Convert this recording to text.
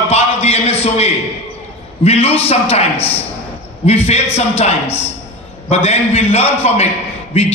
Part of the MSOA. We lose sometimes, we fail sometimes, but then we learn from it. We